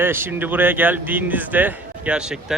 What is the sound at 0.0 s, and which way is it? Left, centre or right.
Speech, centre.